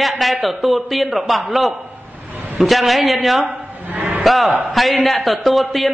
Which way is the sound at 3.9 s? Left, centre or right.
Right.